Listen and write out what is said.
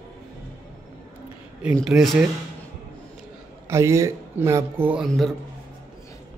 Entrance है। आइए मैं आपको अंदर।